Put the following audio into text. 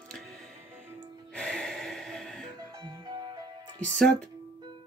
I sad